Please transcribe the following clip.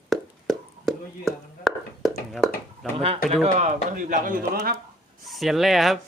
ดูเหยื่อมันครับ นี่ครับเรามาไปดู แล้วก็วัตถุดิบหลักก็อยู่ตรงนั้นครับ เซียนแร่ครับ